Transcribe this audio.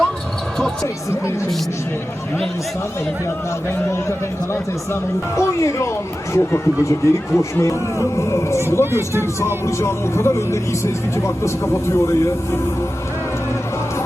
Top Eksikleri çekmişti. Yunanistan olimpiyatlarda hem Volka hem Calathes 17-10. Çok akıllıca geri koşmaya. Sola gösterip sağa vuracağını o kadar önden iyi sezdi ki bak nasıl kapatıyor orayı.